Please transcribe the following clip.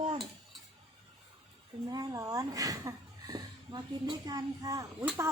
อน คุณแม่ร้อนค่ะ มากินด้วยกันค่ะ อุ้ยเป่า